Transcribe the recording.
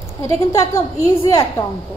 এটা কিন্তু একদম ইজি একটা অঙ্ক।